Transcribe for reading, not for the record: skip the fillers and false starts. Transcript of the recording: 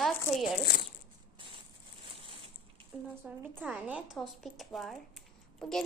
Koyuyoruz. Ondan sonra bir tane tospik var. Bu.